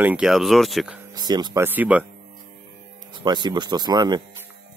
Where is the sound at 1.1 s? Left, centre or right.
Centre.